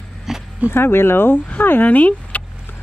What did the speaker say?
Hi, Willow. Hi, honey.